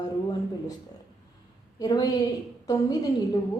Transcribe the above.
అని పిలుస్తారు. 29 నిలువు.